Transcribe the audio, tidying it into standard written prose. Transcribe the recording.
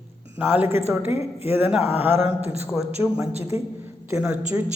నాలుకతోటి ఏదైనా ఆహారం తీసుకోవచ్చు, మంచిది తినొచ్చు.